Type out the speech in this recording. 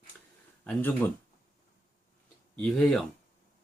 안중근, 이회영.